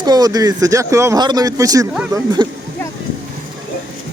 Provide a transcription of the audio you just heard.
Обов'язково дивіться. Дякую вам, гарного відпочинку. Да.